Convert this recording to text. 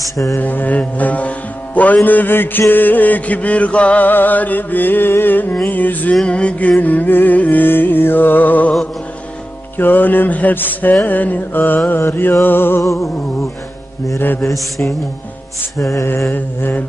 Sen? Boynu bükük bir garibim, yüzüm gülmüyor. Gönlüm hep seni arıyor. Neredesin sen?